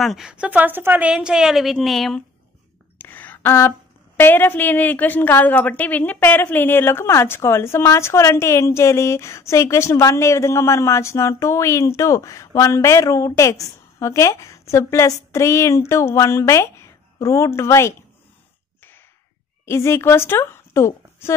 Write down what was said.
1. So first of all ఏం చేయాలి, వీటిని pair of linear equation కాదు కాబట్టి వీటిని పేర్ ఆఫ్ లీనియర్లోకి మార్చుకోవాలి. సో మార్చుకోవాలంటే ఏం చేయాలి? సో ఈక్వేషన్ 1 ఏ విధంగా మనం మార్చుతున్నాం, 2 into 1 by root x, okay, so plus 3 into 1 by root y is equals to 2. So